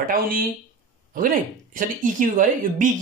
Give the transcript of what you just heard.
घटाउने हो कि नै? यसरी इक्यू गरे, यो बी।